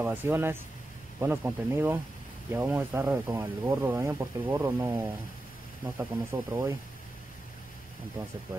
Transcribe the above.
Grabaciones, buenos contenidos. Ya vamos a estar con el gordo también, porque el gordo no está con nosotros hoy. Entonces pues.